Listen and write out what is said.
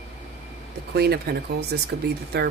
The Queen of Pentacles. This could be the third